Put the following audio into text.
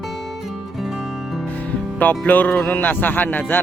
Top फ्लोअरवरून असा हा नजारा.